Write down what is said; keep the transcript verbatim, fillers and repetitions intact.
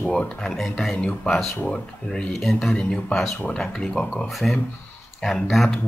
And enter a new password, re-enter the new password and click on confirm, and that.